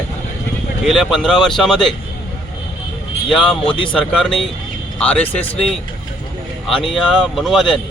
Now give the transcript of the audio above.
गेल्या 15 वर्षामध्ये या मोदी सरकारने, RSSनी आणि या मनुवाद्यांनी.